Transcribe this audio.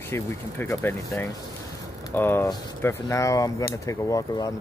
See if we can pick up anything. But for now, I'm gonna take a walk around.